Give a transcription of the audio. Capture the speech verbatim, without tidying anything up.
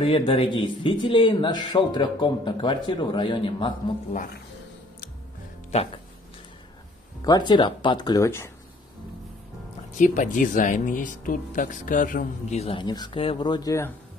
Привет, дорогие зрители! Нашел трехкомнатную квартиру в районе Махмутлар. Так, квартира под ключ. Типа дизайн есть тут, так скажем, дизайнерская вроде.